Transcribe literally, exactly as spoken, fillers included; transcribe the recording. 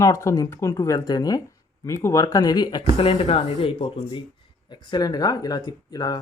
నాట్తో నింపుకుంటూ వెళ్తేనే మీకు వర్క్ అనేది ఎక్సలెంట్గా అనేది అయిపోతుంది. ఎక్సలెంట్గా ఇలా తిప్ ఇలా.